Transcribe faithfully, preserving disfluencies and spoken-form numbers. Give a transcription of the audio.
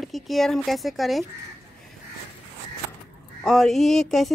की केयर हम कैसे करें और ये कैसे।